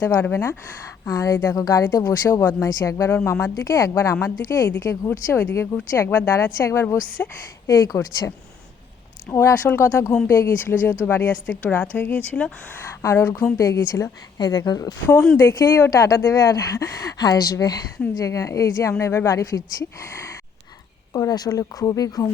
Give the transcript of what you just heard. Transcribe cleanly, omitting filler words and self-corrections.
পারবে না। আর এই দেখো গাড়িতে বসেও বদমাইশি, একবার ওর মামার দিকে, একবার আমার দিকে, এইদিকে ঘুরছে, ওইদিকে ঘুরছে, একবার দাঁড়াচ্ছে, একবার বসছে, এই করছে। ওর আসল কথা ঘুম পেয়ে গিয়েছিলো, যেহেতু বাড়ি আসতে একটু রাত হয়ে গিয়েছিলো আর ওর ঘুম পেয়ে গিয়েছিলো। এই দেখো ফোন দেখেই ও টাটা দেবে আর হাসবে যে এই যে আমরা এবার বাড়ি ফিরছি। ওর আসলে খুবই ঘুম।